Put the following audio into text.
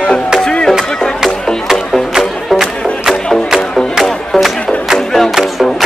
Celui, le truc là qui.